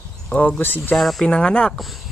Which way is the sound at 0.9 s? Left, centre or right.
Centre.